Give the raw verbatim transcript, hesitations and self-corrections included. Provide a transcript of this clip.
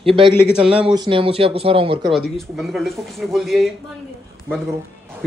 ये बैग लेके चलना है, वो स्नेहा मौसी आपको सारा होमवर्क करवा देगी। इसको बंद कर लो, इसको किसने खोल दिया ये? बंद करो।